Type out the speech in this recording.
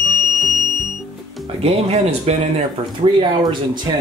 My Gamehen has been in there for 3 hours and 10